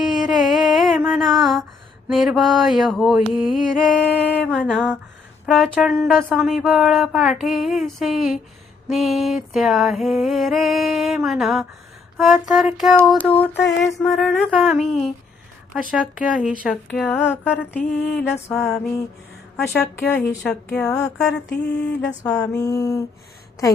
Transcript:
रे मना, निर्भय होई रे मना. प्रचंड स्वामीबळ पाठीसी नित्य आहे रे मना. अतर्क्य अवधूत हे स्मरणकामी, अशक्य ही शक्य करतील स्वामी, अशक्य ही शक्य करतील स्वामी. Thank.